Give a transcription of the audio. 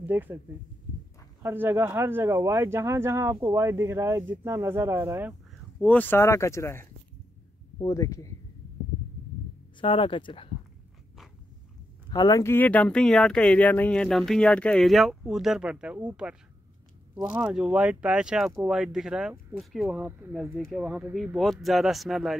देख सकते हैं हर जगह, हर जगह वाइट, जहाँ जहाँ आपको वाइट दिख रहा है, जितना नज़र आ रहा है वो सारा कचरा है। वो देखिए सारा कचरा। हालांकि ये डंपिंग यार्ड का एरिया नहीं है, डंपिंग यार्ड का एरिया उधर पड़ता है ऊपर, वहाँ जो वाइट पैच है आपको वाइट दिख रहा है उसके वहाँ पे नज़दीक है, वहाँ पे भी बहुत ज़्यादा स्मेल आ रही है।